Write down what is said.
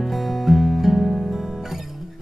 (no speech)